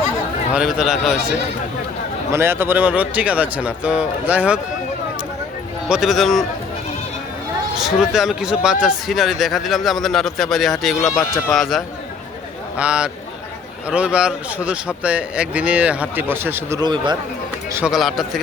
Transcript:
ঘরের ভিতরে রাখা হয়েছে, মানে এত পরিমাণ রোদ টিকা যাচ্ছে না। তো যাই হোক, প্রতিবেদন শুরুতে আমি কিছু বাচ্চার সিনারি দেখা দিলাম যে আমাদের নাটোর তেবাড়িয়া হাটে এগুলো বাচ্চা পাওয়া যায়। আর রবিবার শুধু সপ্তাহে একদিনে হাটটি বসে, শুধু রবিবার সকাল 8টা থেকে।